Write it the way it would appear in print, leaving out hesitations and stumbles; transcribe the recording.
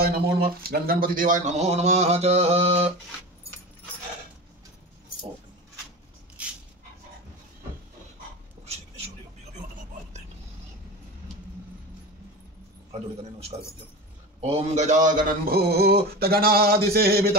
नमो नमः। गण गणपति देवाय नमो नमः च। हाथ जोड़कर नमस्कार करते हैं। ओम गजागणन भूत गणादिसेवित।